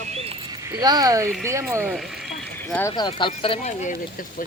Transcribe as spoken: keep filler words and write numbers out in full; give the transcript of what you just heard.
ఇక బియ్యం కలుపుతారేమో. పెట్టేసి.